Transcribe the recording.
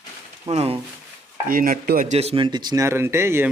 మనం ఈ నట్టు అడ్జస్ట్మెంట్ ఇచ్చినారంటే ఏం.